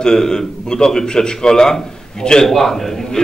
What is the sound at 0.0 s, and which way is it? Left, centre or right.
A man's voice, centre.